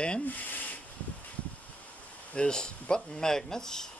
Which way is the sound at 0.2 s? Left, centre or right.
Left.